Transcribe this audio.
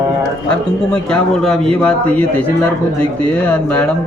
अरे तुमको मैं क्या बोल रहा हूँ, अब ये बात ये तहसीलदार खुद देखते हैं और मैडम।